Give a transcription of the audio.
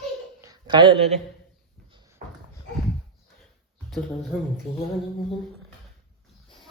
काय झालं रे तुला सांगते?